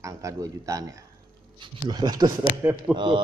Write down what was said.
Angka 2 jutaan ya. 200 ribu.